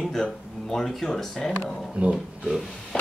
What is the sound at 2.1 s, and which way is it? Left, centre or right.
Speech, centre.